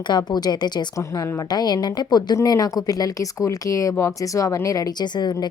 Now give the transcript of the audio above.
ఇంకా పూజ అయితే చేసుకుంటున్నాను అనమాట. ఏంటంటే పొద్దున్నే నాకు పిల్లలకి స్కూల్కి బాక్సెస్ అవన్నీ రెడీ చేసేది ఉండే.